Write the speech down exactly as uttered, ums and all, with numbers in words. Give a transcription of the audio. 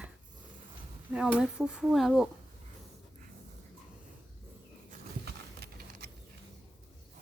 ไม่เอาไม่ฟู่ๆนะลูก